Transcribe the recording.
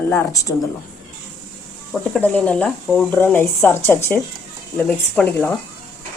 நல்லா அரைச்சிட்டு வந்துடலாம். பொட்டுக்கடலை நல்லா பவுடராக நைஸாக அரைச்சாச்சு. இல்லை மிக்ஸ் பண்ணிக்கலாம்.